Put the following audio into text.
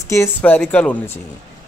इसके स्फेरिकल होने चाहिए।